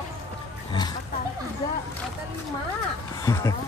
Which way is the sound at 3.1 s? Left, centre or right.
Centre.